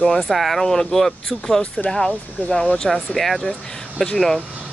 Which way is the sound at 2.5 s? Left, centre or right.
Centre.